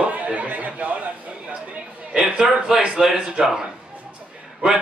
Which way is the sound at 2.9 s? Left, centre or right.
Centre.